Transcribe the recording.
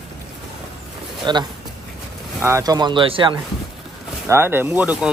Đây này, cho mọi người xem này. Đấy, để mua được.